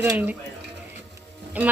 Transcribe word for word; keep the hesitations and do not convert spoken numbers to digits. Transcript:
ఇదిగోండి.